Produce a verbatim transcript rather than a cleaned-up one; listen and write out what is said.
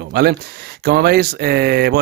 ¿Vale? Como veis, eh, bueno.